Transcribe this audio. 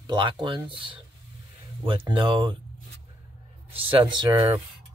Black ones with no sensor.